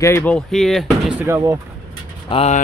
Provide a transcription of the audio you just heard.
Gable here needs to go up.